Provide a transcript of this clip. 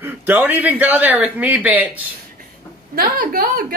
Don't even go there with me, bitch. No, go.